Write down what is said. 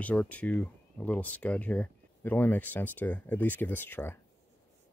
Resort to a little scud here. It only makes sense to at least give this a try.